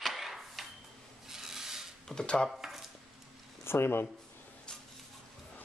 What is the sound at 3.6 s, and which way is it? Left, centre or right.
Speech, left.